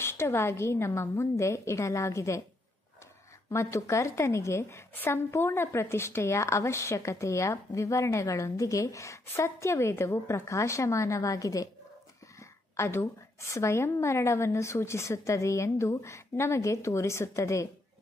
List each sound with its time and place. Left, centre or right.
0.0 s a woman's voice: left
3.4 s a woman's voice: left